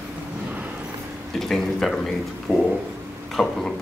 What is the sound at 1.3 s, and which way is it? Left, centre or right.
A man's voice, centre.